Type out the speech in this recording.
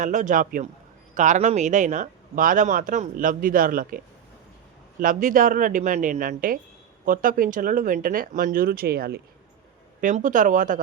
జాప్యం. కారణం ఏదైనా బాధ మాత్రం లబ్ధిదారులకే. లబ్ధిదారుల డిమాండ్ ఏంటంటే కొత్త పింఛన్లు వెంటనే మంజూరు చేయాలి. పెంపు తర్వాత.